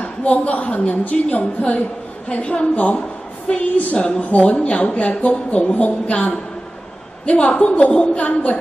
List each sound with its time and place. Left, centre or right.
0.0 s a woman's voice: left